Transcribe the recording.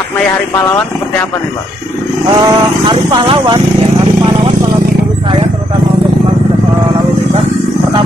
Maknai Hari Pahlawan seperti apa nih, Pak? Hari Pahlawan, ya, Hari Pahlawan kalau menurut saya terutama untuk lalu lintas, pertama.